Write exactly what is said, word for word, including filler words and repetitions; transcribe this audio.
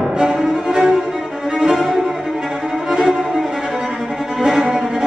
(no speech)